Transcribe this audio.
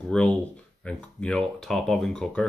Grill and, you know, top oven cooker.